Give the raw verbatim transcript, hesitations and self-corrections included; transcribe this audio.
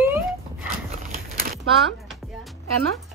Mom? Yeah. Emma?